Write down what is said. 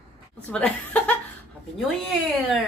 Happy New Year!